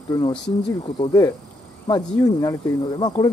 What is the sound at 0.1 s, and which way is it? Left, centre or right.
Speech, centre.